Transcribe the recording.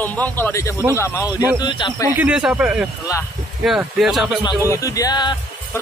Sombong kalau diajak foto nggak mau, dia tuh capek. Mungkin dia capek ya. Lelah. Ya, dia capek. Manggung itu dia.